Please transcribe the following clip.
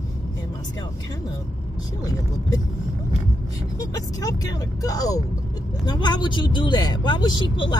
And my scalp kind of chilly a little bit. My scalp kind of cold. Now, why would you do that? Why would she pull